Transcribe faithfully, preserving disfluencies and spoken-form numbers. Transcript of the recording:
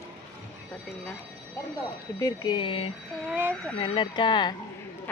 பார்த்தீங்களா எப்படி இருக்கு? நல்லா இருக்கா?